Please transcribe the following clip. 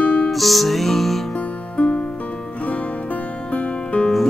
the same. No.